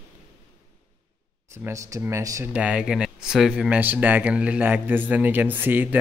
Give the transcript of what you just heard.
So measure diagonal. So if you measure diagonally like this, then you can see the